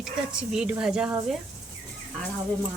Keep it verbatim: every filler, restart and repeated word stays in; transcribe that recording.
Bit কাটছি, bit ভাজা হবে আর হবে মাছ।